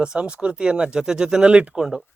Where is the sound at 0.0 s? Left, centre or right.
Centre.